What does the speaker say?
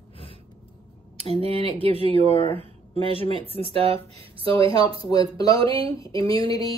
And then it gives you your measurements and stuff. So it helps with bloating, immunity.